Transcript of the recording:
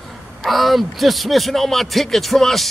I'm dismissing all my tickets for my